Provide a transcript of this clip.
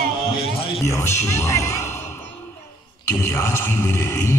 ये अवश्य हुआ होगा, क्योंकि आज भी मेरे।